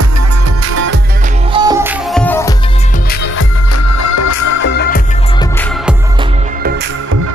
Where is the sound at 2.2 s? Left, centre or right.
Centre.